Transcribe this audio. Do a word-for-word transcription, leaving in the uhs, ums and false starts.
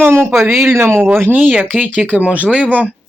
Самому повільному вогні, який тільки можливо.